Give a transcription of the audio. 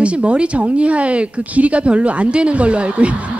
혹시 머리 정리할 그 길이가 별로 안 되는 걸로 알고 있는데.